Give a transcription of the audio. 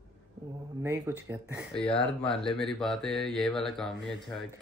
वो नहीं कुछ कहते। यार मान ले मेरी बात है, ये वाला काम नहीं अच्छा है।